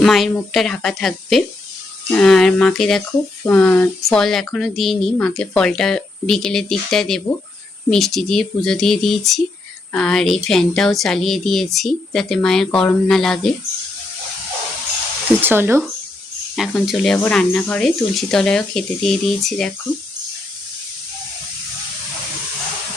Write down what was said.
মায়ের মুখটা ঢাকা থাকবে। আর মাকে দেখো ফল এখনও দিইনি, মাকে ফলটা বিকেলের দিকটায় দেবো। মিষ্টি দিয়ে পুজো দিয়ে দিয়েছি, আর এই ফ্যানটাও চালিয়ে দিয়েছি যাতে মায়ের গরম না লাগে। তো চলো এখন চলে যাবো রান্নাঘরে। তুলসী তলায়ও খেতে দিয়ে দিয়েছি দেখো।